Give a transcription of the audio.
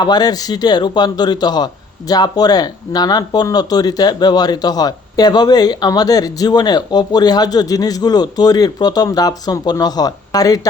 রাবারের শিটে রূপান্তরিত হয়, যা পরে নানান পণ্য তৈরিতে ব্যবহৃত হয়। এভাবেই আমাদের জীবনে অপরিহার্য জিনিসগুলো তৈরির প্রথম ধাপ সম্পন্ন হয়। গাড়ির।